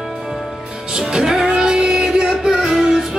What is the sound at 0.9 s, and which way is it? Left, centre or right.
Music, centre.